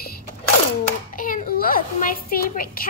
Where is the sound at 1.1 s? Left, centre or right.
Left.